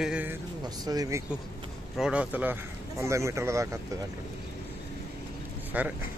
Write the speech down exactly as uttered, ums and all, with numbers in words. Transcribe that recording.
వస్తుంది మీకు రోడ్ అవతల వంద మీటర్ల దాకా వస్తుంది అంటాడు. సరే.